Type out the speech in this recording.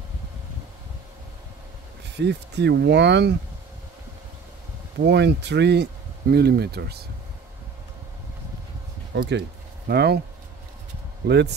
51.3 millimeters. Okay, now let's